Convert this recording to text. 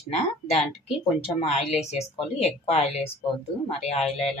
దానికి కొంచెం ఆయిల్ వేసేసుకోవాలి. ఎక్కువ ఆయిల్ వేసుకోవద్దు, మరి ఆయిల్ ఆయిల్.